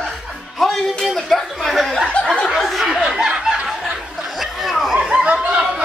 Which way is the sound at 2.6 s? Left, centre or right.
Centre.